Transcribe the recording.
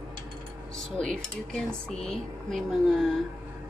So, if you can see, may mga